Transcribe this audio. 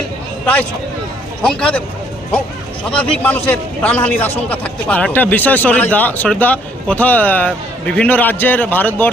প্রায় সংখ্যা শতাধিক মানুষের প্রাণহানির আশঙ্কা থাকতে পারে। আর একটা বিষয় শরীফদা, কোথাও বিভিন্ন রাজ্যের ভারতবর্ষ।